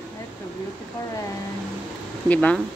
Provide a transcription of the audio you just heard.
Ito, beauty pa rin. Di ba?